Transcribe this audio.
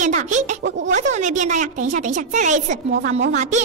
大。嘿，哎，我怎么没变大呀？等一下，等一下，再来一次，魔法魔法变。